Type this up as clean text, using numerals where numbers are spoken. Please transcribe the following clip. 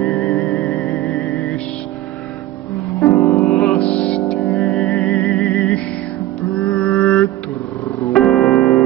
Was dich bedroht.